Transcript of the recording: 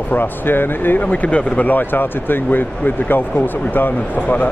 For us, yeah, and we can do a bit of a light-hearted thing with the golf course that we've done and stuff like that.